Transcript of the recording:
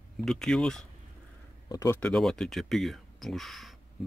2 kilus. O tuos tai dabar tai čia pigiai už.